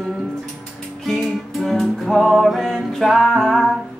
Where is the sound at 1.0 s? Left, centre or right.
Centre.